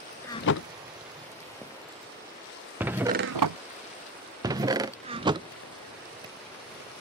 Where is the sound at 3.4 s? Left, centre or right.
Right.